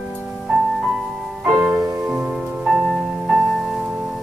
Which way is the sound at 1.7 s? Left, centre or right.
Right.